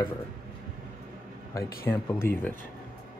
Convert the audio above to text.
Ever. I can't believe it.